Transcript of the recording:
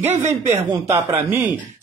Ninguém vem perguntar para mim.